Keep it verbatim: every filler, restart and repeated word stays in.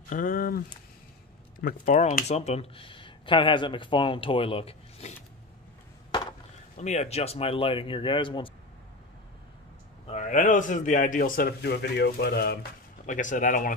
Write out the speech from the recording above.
Um, McFarlane something. Kind of has that McFarlane toy look. Let me adjust my lighting here, guys. One. All right, I know this isn't the ideal setup to do a video, but um, like I said, I don't want to.